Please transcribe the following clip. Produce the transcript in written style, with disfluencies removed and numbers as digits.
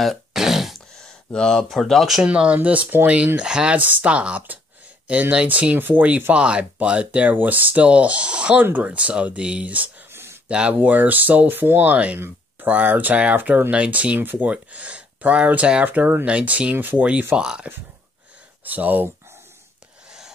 The production on this plane had stopped in 1945, but there was still hundreds of these that were still flying prior to after 1945. So,